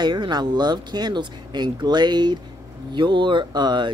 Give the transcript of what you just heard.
And I love candles. And Glade, your